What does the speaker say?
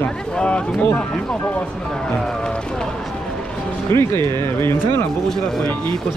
와, 동영상 일만 보고 왔습니다. 그러니까 예, 왜 영상을 안 보고 오셔갖고 이 고생.